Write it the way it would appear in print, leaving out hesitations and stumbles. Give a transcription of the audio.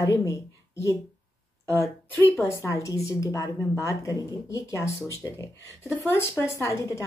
में ये three personalities जिनके बारे में हम बात करेंगे, ये क्या सोचते थे। So the first personality that